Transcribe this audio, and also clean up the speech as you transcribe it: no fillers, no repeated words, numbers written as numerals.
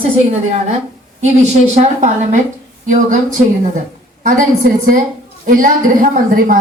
ചെയ്യുന്നതിനാണ് ഈ വിശേഷാൽ പാർലമെന്റ് യോഗം ചെയ്യുന്നത്. അതനുസരിച്ച് എല്ലാ ഗൃഹമന്ത്രിമാരും.